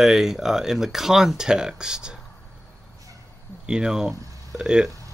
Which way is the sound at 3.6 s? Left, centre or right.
Centre.